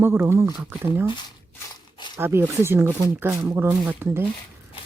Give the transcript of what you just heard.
먹으러 오는 것 같거든요. 밥이 없어지는 거 보니까 먹으러 오는 것 같은데.